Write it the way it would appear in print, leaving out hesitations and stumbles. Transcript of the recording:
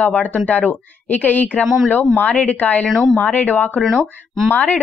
వాడుతుంటారు. ఇక ఈ క్రమంలో మారేడు కాయలను, మారేడు ఆకులను, మారేడు